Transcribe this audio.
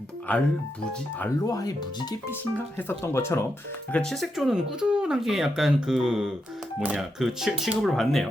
알로하의 무지갯빛인가 했었던 것처럼, 그러니까 칠색조는 꾸준하게 약간 그 뭐냐 그 취급을 받네요.